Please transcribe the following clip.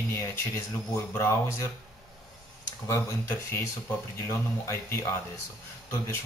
Через любой браузер к веб-интерфейсу по определенному IP-адресу. То бишь.